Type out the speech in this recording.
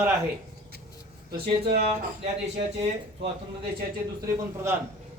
आहे. तसेच आपल्या देशाचे, स्वातंत्र्य देशाचे दुसरे पंतप्रधान.